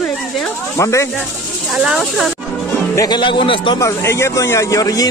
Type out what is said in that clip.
Video. ¿Mande? A la otra. Déjele hago unas tomas. Ella es doña Georgina.